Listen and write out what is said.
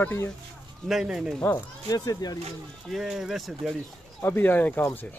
काटी है? नहीं नहीं नहीं। हाँ। वैसे दिहाड़ी नहीं, ये वैसे दिहाड़ी। अभी आए हैं काम से?